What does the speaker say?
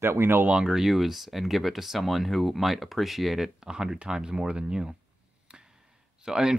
that we no longer use and give it to someone who might appreciate it 100 times more than you. So, I mean,